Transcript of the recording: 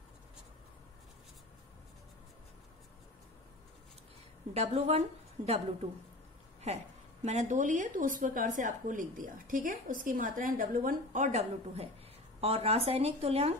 W1 W2 है। मैंने दो लिए तो उस प्रकार से आपको लिख दिया, ठीक है। उसकी मात्राएं W1 और W2 है। और रासायनिक तुल्यांक।